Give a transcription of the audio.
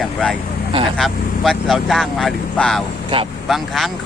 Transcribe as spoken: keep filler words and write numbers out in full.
อย่างไรนะครับ ว่าเราจ้างมาหรือเปล่า ครับ บางครั้ง